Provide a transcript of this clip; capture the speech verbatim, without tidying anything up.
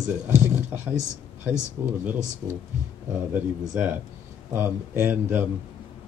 It? I think the high, high school or middle school uh, that he was at. Um, and um,